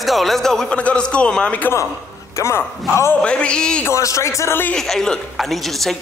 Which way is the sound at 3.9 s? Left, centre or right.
Left.